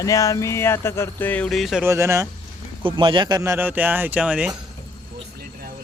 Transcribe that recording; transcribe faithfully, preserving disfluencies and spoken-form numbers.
आणि आम्ही आता करतोय एवढी सर्वजण खूप मजा करणार आहोत त्या ह्याच्यामध्ये.